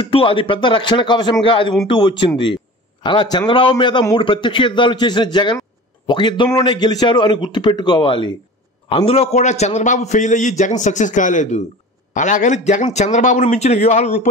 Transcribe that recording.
చుట్టూ అది పెద్ద రక్షణ కవచంగా అది ఉంటూ వచ్చింది. అలా చంద్రబాబు మీద 3 ప్రత్యక్ష యుద్ధాలు చేసిన జగన్ ఒక యుద్ధంలోనే గెలిచారు అని గుర్తుపెట్టుకోవాలి. అందులో కూడా చంద్రబాబు ఫెయిల్ అయ్యి జగన్ సక్సెస్ కాలేదు. అలాగని జగన్ చంద్రబాబును మించిన వ్యూహాలు.